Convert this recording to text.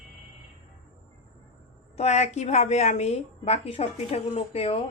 তো একইভাবে আমি বাকি সব পিঠাগুলোকেও